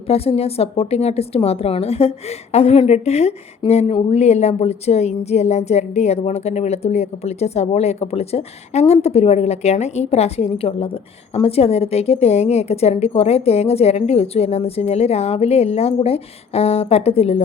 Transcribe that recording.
ഇപ്രാവശ്യം ഞാൻ supporting artist മാത്രമാണ്. അതുകൊണ്ടിട്ട് ഞാൻ ഉള്ളിയെല്ലാം പൊളിച്ച് ഇഞ്ചിയെല്ലാം ചിരണ്ടി അതുപോലെ തന്നെ വെളുത്തുള്ളിയൊക്കെ പൊളിച്ച് സവോളയൊക്കെ പൊളിച്ച് അങ്ങനത്തെ പരിപാടികളൊക്കെയാണ് ഈ പ്രാവശ്യം എനിക്കുള്ളത്. അമ്മച്ചി അന്നേരത്തേക്ക് തേങ്ങയൊക്കെ ചിരണ്ടി കുറേ തേങ്ങ ചിരണ്ടി വെച്ചു. എന്നാന്ന് വെച്ച് കഴിഞ്ഞാൽ രാവിലെ എല്ലാം കൂടെ പറ്റത്തില്ലല്ലോ.